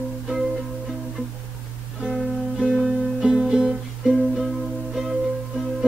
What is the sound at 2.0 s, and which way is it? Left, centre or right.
Music, centre.